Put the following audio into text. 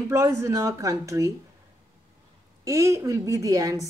Employees in our country. A will be the answer.